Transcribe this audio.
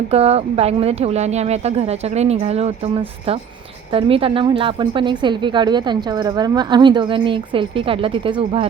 मग बॅगमध्ये ठेवलं आणि आम्ही आता घराच्याकडे निघालो होतो मस्त. तर मी त्यांना म्हटलं, आपण पण एक सेल्फी काढूया त्यांच्याबरोबर. मग आम्ही दोघांनी एक सेल्फी काढला तिथेच उभा.